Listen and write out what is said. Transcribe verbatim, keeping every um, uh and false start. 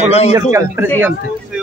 Por la orilla al presidente.